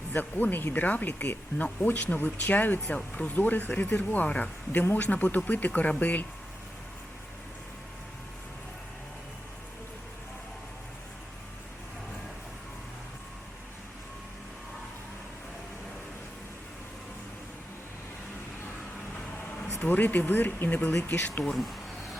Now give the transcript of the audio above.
Закони гідравліки наочно вивчаються в прозорих резервуарах, де можна потопити корабель, створити вир і невеликий шторм.